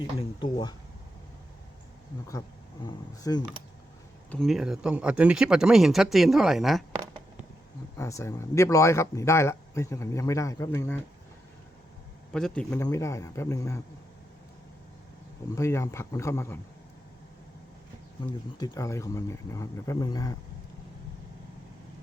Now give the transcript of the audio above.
อีกหนึ่งตัว นะครับ ซึ่ง ตรงนี้อาจจะในคลิปอาจจะไม่เห็นชัดเจนเท่าไหร่นะ ใส่มาเรียบร้อยครับนี่ได้ละเฮ้ยเดี๋ยวก่อนยังไม่ได้แป๊บนึงนะ พลาสติกมันยังไม่ได้นะแป๊บนึงนะครับ ผมพยายามผลักมันเข้ามาก่อน มันอยู่ติดอะไรของมันเนี่ยนะครับเดี๋ยวแป๊บนึงนะฮะ